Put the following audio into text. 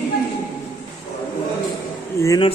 Iyenor.